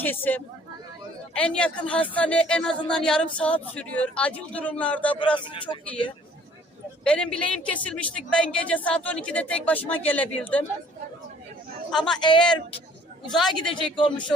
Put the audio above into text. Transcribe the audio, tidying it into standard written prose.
Kesim. En yakın hastane en azından yarım saat sürüyor. Acil durumlarda burası çok iyi. Benim bileğim kesilmişti. Ben gece saat 12'de tek başıma gelebildim. Ama eğer uzağa gidecek olmuş.